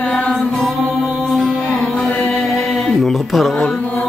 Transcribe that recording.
Non ho parole.